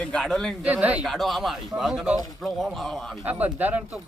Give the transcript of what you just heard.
ગાડો લઈને એ નહીં. ગાડો આમ આવી, ગાડો પેલો આમ આવી. આ બંધારણ તો.